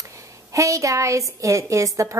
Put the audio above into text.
Hey guys, it is the